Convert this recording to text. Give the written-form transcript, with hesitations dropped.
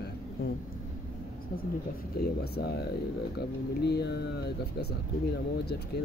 Sasa ndio ikafika hiyo masaa, ikavumilia, ikafika saa 11 tukaenda.